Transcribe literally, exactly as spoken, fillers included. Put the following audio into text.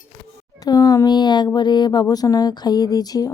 তো আমি একবারে বাবু সোনাকে খাইয়ে দিয়েছি।